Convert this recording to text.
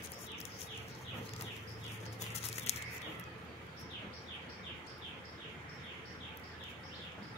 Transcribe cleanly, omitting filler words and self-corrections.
(no speech)